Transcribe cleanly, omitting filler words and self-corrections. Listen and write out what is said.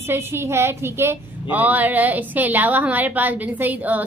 ही है, ठीक है। और इसके अलावा हमारे पास बिन सईद।